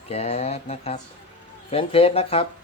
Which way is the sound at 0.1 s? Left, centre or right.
Left.